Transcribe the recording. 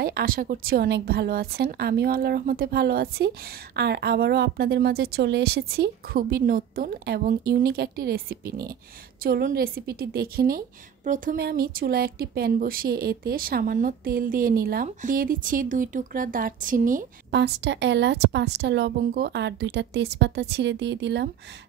আশা করছি অনেক ভালো আছেন। আমিও আল্লাহর রহমতে ভালো আছি। আর আবারও আপনাদের মাঝে চলে এসেছি খুবই নতুন এবং ইউনিক একটি রেসিপি নিয়ে। চলুন রেসিপিটি দেখে নেই। প্রথমে আমি চুলায় একটি প্যান বসিয়ে এতে সামান্য তেল দিয়ে নিলাম। দিয়ে দিচ্ছি 2 টুকরা দারচিনি, 5টা এলাচ, 5টা লবঙ্গ আর 2টা তেজপাতা ছিঁড়ে দিয়ে দিলাম।